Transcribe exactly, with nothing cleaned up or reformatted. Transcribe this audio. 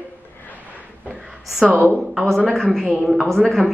So I was on a campaign. I was on a campaign.